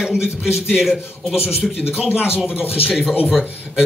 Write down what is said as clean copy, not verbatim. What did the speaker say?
Om dit te presenteren, omdat ze een stukje in de krant lazen wat ik had geschreven over